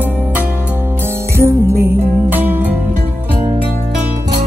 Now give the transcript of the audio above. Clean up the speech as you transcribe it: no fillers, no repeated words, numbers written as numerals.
Thương mình.